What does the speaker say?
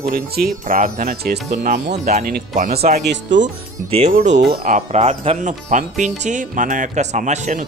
గురించి ప్రార్థన చేస్తున్నామో దానిని కొనసాగిస్తూ దేవుడు ఆ ప్రార్థనను పంపించి మన యొక్క సమస్యను